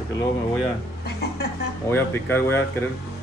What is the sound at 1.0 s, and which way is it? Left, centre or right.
Music, left.